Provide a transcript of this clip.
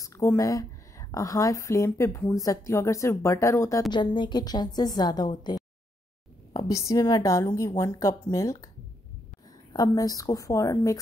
इसको मैं high flame पे भून सकती हूँ। अगर सिर्फ बटर होता तो जलने के चांसेस ज़्यादा होते। अब इसी में मैं डालूँगी 1 कप मिल्क। अब मैं इसको फ़ौरन मिक्स।